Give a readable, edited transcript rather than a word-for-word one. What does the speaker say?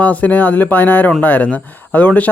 ഷാനവാസിന് അതിൽ 10,000 ഉണ്ടായിരുന്നു. അതുകൊണ്ട്.